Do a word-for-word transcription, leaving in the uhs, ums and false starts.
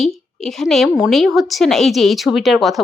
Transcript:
এখানে মনেই হচ্ছে না, এই যে এই ছবিটার কথা।